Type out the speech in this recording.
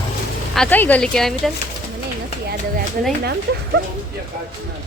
આ કઈ ગલી કહેવાય મિત્ર? મને નથી યાદ હવે આ ગલી નામ તો.